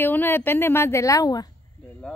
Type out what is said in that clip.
Uno depende más del agua. Del agua.